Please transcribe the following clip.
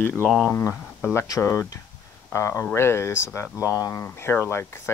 Long electrode array, so that long hair-like thing.